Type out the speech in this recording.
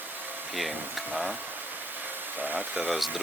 Piękna. Tak, teraz druga.